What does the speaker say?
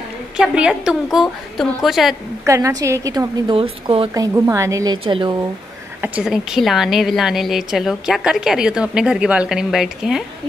क्या प्रिया तुमको शायद करना चाहिए कि तुम अपनी दोस्त को कहीं घुमाने ले चलो, अच्छे से कहीं खिलाने विलाने ले चलो। क्या कर क्या रही हो तुम अपने घर की बालकनी में बैठ के? हैं?